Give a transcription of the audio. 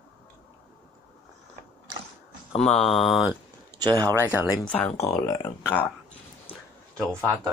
咁啊，最後咧就拎翻嗰兩架做翻對。